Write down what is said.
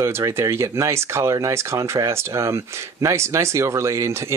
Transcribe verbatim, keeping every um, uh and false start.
Right there, you get nice color, nice contrast, um, nice, nicely overlaid into.